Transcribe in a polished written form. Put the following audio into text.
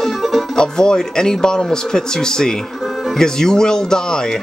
Avoid any bottomless pits you see, because you will die.